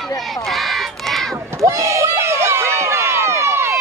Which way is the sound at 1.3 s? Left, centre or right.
Right.